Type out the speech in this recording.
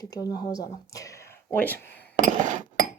Тільки одного глаза. Ось.